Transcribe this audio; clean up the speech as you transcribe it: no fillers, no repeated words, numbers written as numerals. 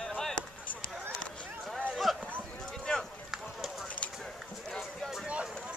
Look, get down.